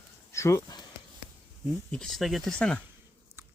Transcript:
Şu iki çıta getirsene.